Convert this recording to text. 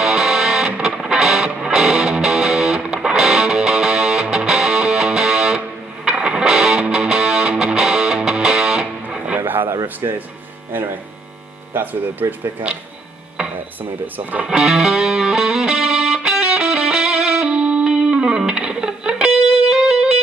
I remember how that riff goes. Anyway, that's with a bridge pickup, something a bit softer.